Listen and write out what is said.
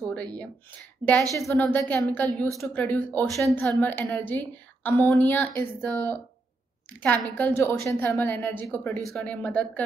हो रही है। Dash is one of the chemical use to produce ocean thermal energy. Ammonia is the chemical जो ocean thermal energy को produce करने में मदद।